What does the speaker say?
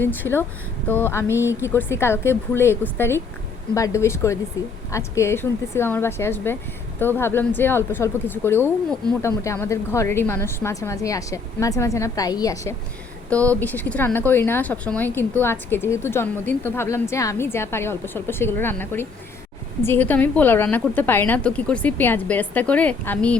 ছিল, তো আমি কি করছি, কালকে ভুলে 21 তারিখ বার্থডে উইশ করে দিছি। আজকে শুনতেছি আমার বাসায় আসবে, তো ভাবলাম যে অল্প স্বল্প কিছু করি। ও মোটামুটি আমাদের ঘরেরই মানুষ, মাঝে মাঝেই আসে, মাঝে মাঝে না প্রায়ই আসে। তো বিশেষ কিছু রান্না করি না সবসময়, কিন্তু আজকে যেহেতু জন্মদিন তো ভাবলাম যে আমি যা পারি অল্প স্বল্প সেগুলো রান্না করি। যেহেতু আমি পোলাও রান্না করতে পারি না, তো কী করছি, পেঁয়াজ বেরেস্তা করে আমি।